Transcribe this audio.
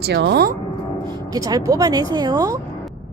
이렇게 잘 뽑아내세요.